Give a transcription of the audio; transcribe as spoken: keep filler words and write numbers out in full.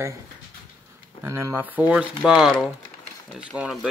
And then my fourth bottle is gonna be.